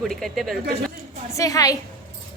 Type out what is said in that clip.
గుడికి అయితే వెళ్తున్నాం. Say hi.